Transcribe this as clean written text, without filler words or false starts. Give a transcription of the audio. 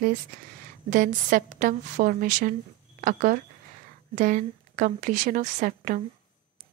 Place, then septum formation occur, then completion of septum.